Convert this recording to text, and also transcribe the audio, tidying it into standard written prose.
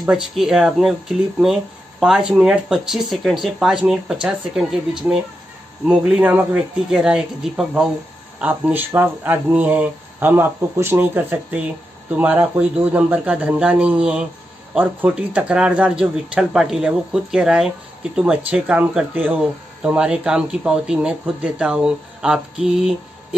बच के अपने क्लिप में 5 मिनट 25 सेकंड से 5 मिनट 50 सेकंड के बीच में मोगली नामक व्यक्ति कह रहा है कि दीपक भाऊ आप निष्पाप आदमी हैं, हम आपको कुछ नहीं कर सकते, तुम्हारा कोई 2 नंबर का धंधा नहीं है। और खोटी तकरारदार जो विट्ठल पाटिल है वो खुद कह रहा है कि तुम अच्छे काम करते हो, तुम्हारे काम की पावती मैं खुद देता हूँ, आपकी।